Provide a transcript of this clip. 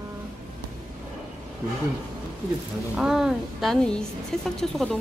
은근 이쁘게 잘 나온다. 아, 나는 이 새싹 채소가 너무.